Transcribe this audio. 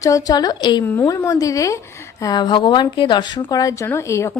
চলো এই মূল মন্দিরে ভগবানকে দর্শন করার জন্য এইরকম।